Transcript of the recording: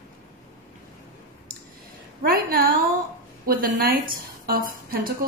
Right now, with the Knight of Pentacles.